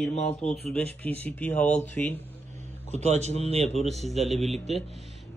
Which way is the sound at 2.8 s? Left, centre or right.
Right.